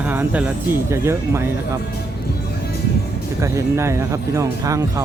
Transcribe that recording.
อาหารแต่ละที่จะเยอะไหมนะครับ จะก็เห็นได้นะครับพี่น้องทางเขา